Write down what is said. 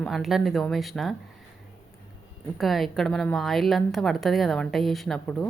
అంట్లన్నీ తోమేసిన. ఇంకా ఇక్కడ మనం ఆయిల్ అంతా పడుతుంది కదా వంట చేసినప్పుడు.